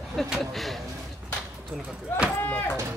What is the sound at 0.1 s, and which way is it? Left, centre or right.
Speech, centre.